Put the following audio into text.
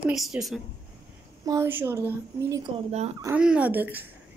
Çekmek istiyorsan. Maviş orada, minik orada, anladık.